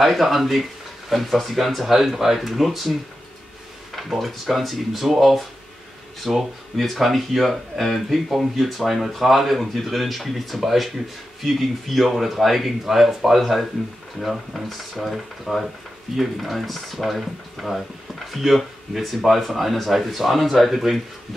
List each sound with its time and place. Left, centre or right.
0.0 s speech: centre